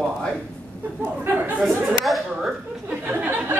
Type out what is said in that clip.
Because it's an adverb.